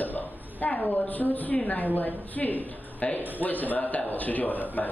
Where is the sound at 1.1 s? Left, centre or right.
Left.